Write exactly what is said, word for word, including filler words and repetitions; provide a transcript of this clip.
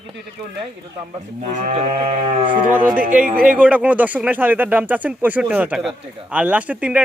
যদি এটা কেউ নেয়, এটার দাম রাখছে পঁয়ষট্টি হাজার টাকা। শুধুমাত্র যদি এই এই গরুটা কোনো দর্শক নেয়, তাহলে তার দাম চাচ্ছেন পঁয়ষট্টি হাজার টাকা। টাকা। আর লাস্টের তিনটা।